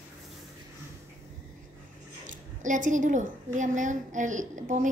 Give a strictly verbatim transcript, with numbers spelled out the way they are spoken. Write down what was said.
Lihat sini dulu, Liam Leon, eh, Pomi.